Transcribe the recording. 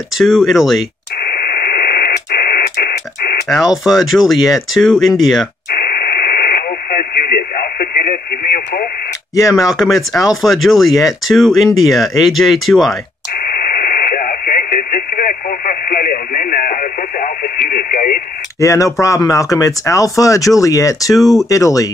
2 Italy. Alpha Juliet 2 India. Alpha Juliet. Alpha Juliet, give me your call. Yeah, Malcolm, it's Alpha Juliet 2 India, AJ2I. Yeah, okay. Just give me that call sign slowly, old man. I've got the Alpha Juliet, go ahead. Yeah, no problem, Malcolm. It's Alpha Juliet 2 Italy.